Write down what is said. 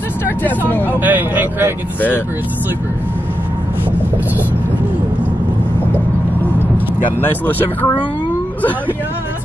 Just start the song over. Hey, Craig, it's a sleeper. It's a sleeper. Got a nice little Chevy Cruze. Oh, yeah.